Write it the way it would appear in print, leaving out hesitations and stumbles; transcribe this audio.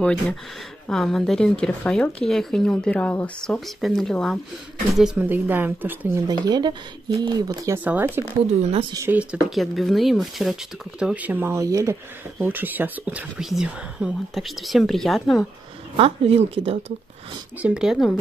Сегодня мандаринки Рафаэлки, я их и не убирала, сок себе налила. Здесь мы доедаем то, что не доели. И вот я салатик буду, и у нас еще есть вот такие отбивные. Мы вчера что-то как-то вообще мало ели. Лучше сейчас утром поедим. Вот. Так что всем приятного. А, вилки, да, тут. Всем приятного.